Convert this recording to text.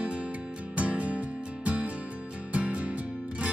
(no speech)